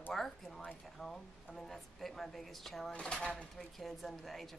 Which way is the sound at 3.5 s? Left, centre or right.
Centre.